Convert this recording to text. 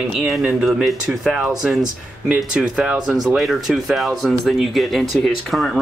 In into the mid-2000s, mid-2000s, later 2000s, then you get into his current